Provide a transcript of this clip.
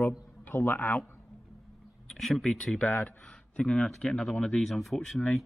Pull that out. Shouldn't be too bad. I think I'm gonna have to get another one of these, unfortunately.